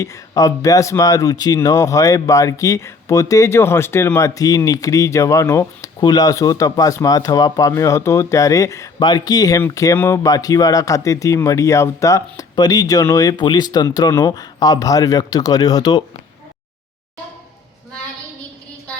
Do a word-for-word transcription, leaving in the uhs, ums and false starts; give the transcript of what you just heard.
અભ્યાસમાં રુચિ ન હોય બાળકી પોતે જ હોસ્ટેલમાંથી નીકળી જવાનો ખુલાસો તપાસમાં થવા પામ્યો હતો. ત્યારે બાળકી હેમખેમ બાઠીવાડા ખાતેથી મળી આવતા પરિજનોએ પોલીસ તંત્રનો આભાર વ્યક્ત કર્યો હતો. મારી દીકરી.